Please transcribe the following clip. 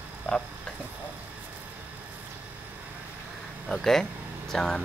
Oke, jangan.